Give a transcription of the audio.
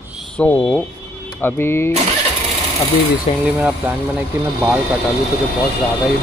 सो अभी रिसेंटली मेरा प्लान बना कि मैं बाल कटा लूँ, क्योंकि बहुत ज़्यादा ही।